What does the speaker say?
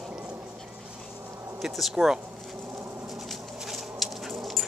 Get the squirrel.